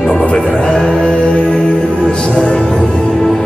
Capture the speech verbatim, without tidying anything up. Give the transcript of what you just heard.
Non lo vedrai sangue.